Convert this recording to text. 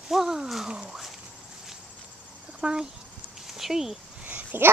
Whoa. Look at my tree.